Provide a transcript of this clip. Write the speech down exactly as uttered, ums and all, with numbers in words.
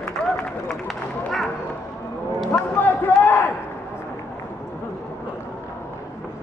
상구 화이팅!